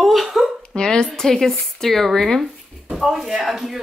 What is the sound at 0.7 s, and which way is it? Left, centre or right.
Speech, centre.